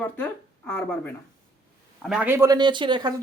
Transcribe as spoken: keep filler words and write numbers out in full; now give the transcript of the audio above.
বাড়তে আর বাড়বে না। আমি আগেই বলে নিয়েছি, রেখা।